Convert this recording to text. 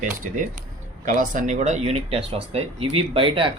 Taste ఇది. Colours అన్నీ కూడా యూనిక్ టేస్ట్ వస్తాయి. ఇవి బయట.